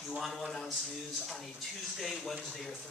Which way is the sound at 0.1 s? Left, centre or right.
Centre.